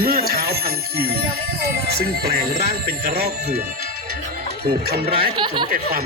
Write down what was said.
เมื่อท้าวพังคี ซึ่งแปลงร่างเป็นกระรอกเผือก ถูกทำร้ายจนถึงแก่ความ